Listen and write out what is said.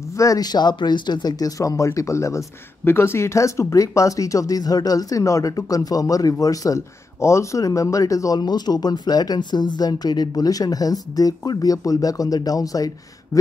Very sharp resistance exists from multiple levels because it has to break past each of these hurdles in order to confirm a reversal. Also remember, it is almost open flat and since then traded bullish, and hence there could be a pullback on the downside.